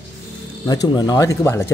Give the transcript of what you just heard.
Nói chung là nói thì cứ bảo là.